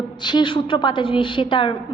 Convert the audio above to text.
সেই সূত্রপাতে যদি সে তার